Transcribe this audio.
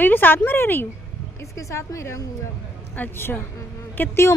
अभी भी साथ में रह रही हूँ? इसके साथ में ही रहूँगी अब। अच्छा, कितनी उम्र?